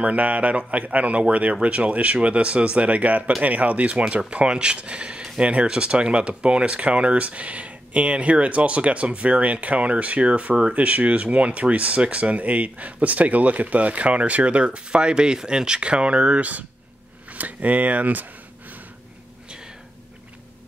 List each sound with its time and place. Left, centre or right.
0.0 s speech: right